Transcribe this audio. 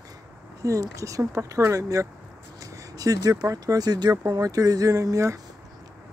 J'ai une question pour toi, Lamia. C'est dur pour toi, c'est dur pour moi tous les deux, Lamia.